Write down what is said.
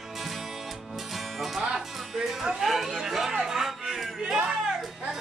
The masturbator.